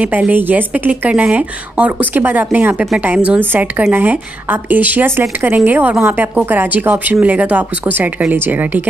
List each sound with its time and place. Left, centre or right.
0.0 s a woman's voice: right